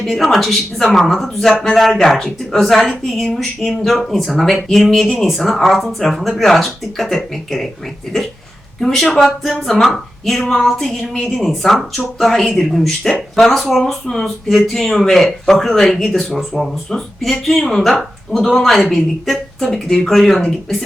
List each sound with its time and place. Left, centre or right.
0.0 s speech: centre